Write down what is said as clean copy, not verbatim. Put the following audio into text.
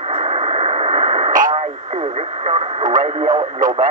I2 Victor Radio November.